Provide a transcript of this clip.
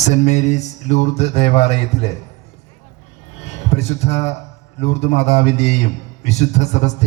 Cent Mary's Lourdes ദേവാലയത്തിലെ പരിശുദ്ധ Lourdes മാതാവിന്റെയും വിശുദ്ധ.